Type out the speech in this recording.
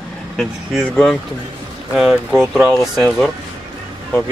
And he's going to go through the sensor.